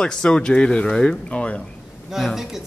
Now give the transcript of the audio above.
Like so jaded, right? Oh yeah. No, I think it's.